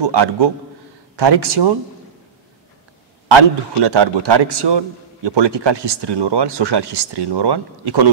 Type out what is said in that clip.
አድጎ ታሪክ ሲሆን፣ አንድ ሁነት አድጎ ታሪክ ሲሆን የ political history ይኖረዋል፣ social history ይኖረዋል፣ ኢኮኖሚ።